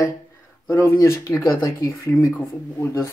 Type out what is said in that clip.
Również kilka takich filmików udostępnię.